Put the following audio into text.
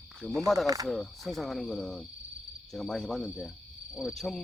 저 먼바다 가서 선상하는 거는 제가 많이 해봤는데 오늘 처음.